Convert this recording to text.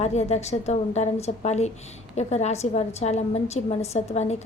కార్యదక్షతతో ఉంటారని చెప్పాలి. ఈ యొక్క రాశి వారు చాలా మంచి మనస్తత్వాన్ని.